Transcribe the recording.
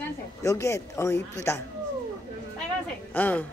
여기에 이쁘다. 빨간색.